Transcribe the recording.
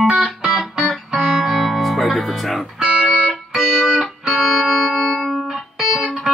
It's quite a different sound.